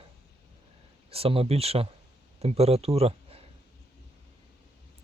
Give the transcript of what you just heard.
Сама більша температура.